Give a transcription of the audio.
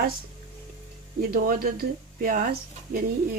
ये 2 अदद प्याज यानी।